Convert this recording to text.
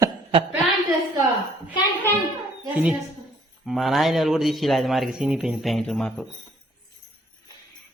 Pant వేసుకో. సినీ మా నాయన వాళ్ళు కూడా తీసి ఇలా మరి సినిపోయిన ప్యాంట్లు మాకు.